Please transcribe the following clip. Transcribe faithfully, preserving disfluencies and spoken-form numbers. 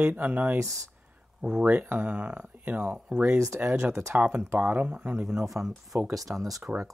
A nice, uh, you know, raised edge at the top and bottom. I don't even know if I'm focused on this correctly.